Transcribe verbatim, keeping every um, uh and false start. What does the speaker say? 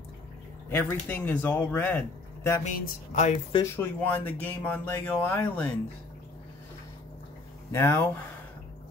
Everything is all red. That means I officially won the game on LEGO Island. Now,